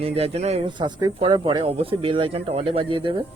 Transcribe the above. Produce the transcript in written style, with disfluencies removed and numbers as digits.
দেওয়ার জন্য। এবং সাবস্ক্রাইব করার পরে অবশ্যই বেল আইকনটা অলে বাজিয়ে দেবে।